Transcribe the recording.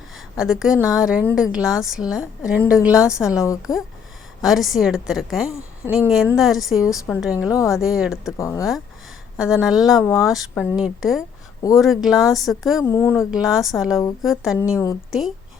அதுக்கு நான் 2 கிளாஸ் அளவுக்கு அரிசி எடுத்திருக்கேன். நீங்கள் எந்த அரிசி யூஸ் பண்ணுறீங்களோ அதே எடுத்துக்கோங்க. அதை நல்லா வாஷ் பண்ணிவிட்டு ஒரு கிளாஸுக்கு 3 கிளாஸ் அளவுக்கு தண்ணி ஊற்றி.